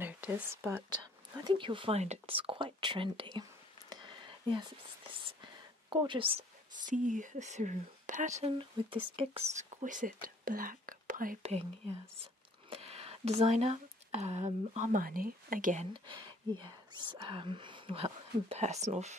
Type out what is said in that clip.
Notice, but I think you'll find it's quite trendy. Yes, it's this gorgeous see-through pattern with this exquisite black piping, yes. Designer, Armani, again, yes, well, personal.